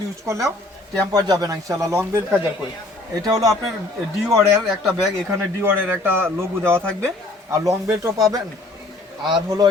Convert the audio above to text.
Use করলেও temper যাবে না ইনশাআল্লাহ। লং বেল্ট 1000 করে। এটা হলো আপনার ডিওরের একটা ব্যাগ, এখানে ডিওরের একটা লোগো দেওয়া থাকবে, আর লং বেল্টও পাবেন। আর হলো।